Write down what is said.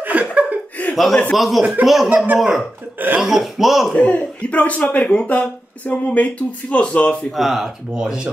Tá gostoso, amor? Tá gostoso? E pra última pergunta, esse é um momento filosófico. Ah, que bom, a gente